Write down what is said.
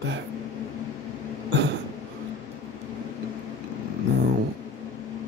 That. No.